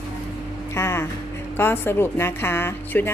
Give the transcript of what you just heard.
ค่ะ ก็สรุปนะคะชุด